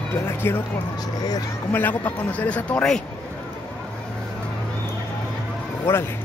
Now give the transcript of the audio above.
Yo la quiero conocer. ¿Cómo le hago para conocer esa torre? Órale.